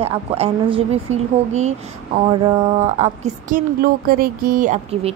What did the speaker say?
आपको एनर्जी भी फील होगी और आपकी स्किन ग्लो करेगी, आपकी वेट।